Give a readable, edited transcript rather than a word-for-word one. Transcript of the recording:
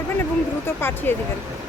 এবং দ্রুত পাঠিয়ে দিবেন।